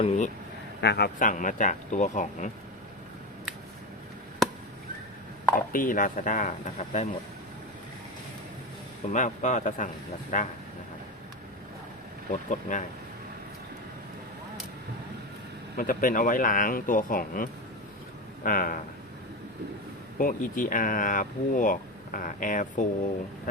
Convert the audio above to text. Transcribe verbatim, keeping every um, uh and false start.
นี้นะครับ สั่งมาจากตัวของ Shopee Lazada นะครับ ได้หมด ส่วนมากก็จะสั่ง Lazada นะครับ กดกดง่าย มันจะเป็นเอาไว้ล้างตัวของ อ่า พวก อี จี อาร์ พวกอ่า Air โฟร์